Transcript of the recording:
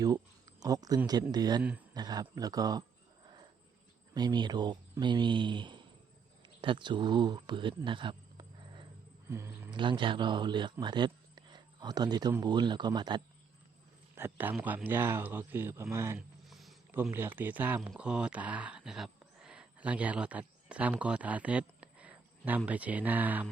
ยุ6 ถึง 7 เดือนนะครับ แล้วก็ ไม่มีโรคไม่มี ทัดสูพืชนะครับ หลังจากเราเลือกมาเทศ เอาต้นที่สมบูรณ์แล้วก็มาตัด ตามความยาวก็คือประมาณ ผมเลือกที่3ข้อตานะครับ หลังจากเราตัด3ข้อตาเสร็จ นำไปแช่น้ำ